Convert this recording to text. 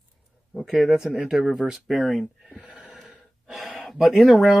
Okay, that's an anti-reverse bearing. But in around